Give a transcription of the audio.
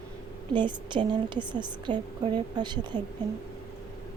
Please চ্যানেলটি subscribe করে পাশে থাকবেন।